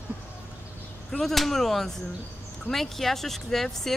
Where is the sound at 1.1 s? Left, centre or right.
Centre.